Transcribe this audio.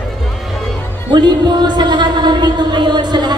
Muli po sa lahat ng nandito ngayon, sa lahat.